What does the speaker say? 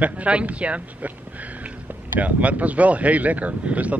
Randje. Ja, maar het was wel heel lekker. Dus dat.